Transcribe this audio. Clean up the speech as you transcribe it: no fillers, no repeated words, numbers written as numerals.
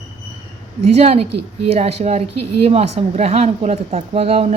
నిజానికి ఈ రాశి వారికి ఈ మాసం గ్రహానుకూలత తక్కువగా ఉన్నది.